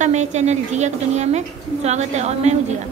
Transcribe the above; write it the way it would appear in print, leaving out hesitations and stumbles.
मेरे चैनल जिया की दुनिया में स्वागत है और मैं हूँ जिया।